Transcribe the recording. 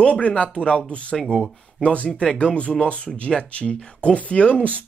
Sobrenatural do Senhor. Nós entregamos o nosso dia a Ti, confiamos.